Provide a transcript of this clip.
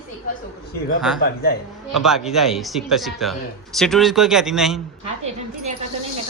હા. ભાગી જાય. ભાગી જાય શીખતા શીખતા. સિટુરી કોઈ કહેતી નહીં. હાથે ઢંકી દેખાતો નહીં.